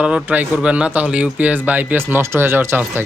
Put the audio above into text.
Try করবেন না, তাহলে ইউপিএস বা আইপিএস নষ্ট হয়ে যাওয়ার চান্স থাকে।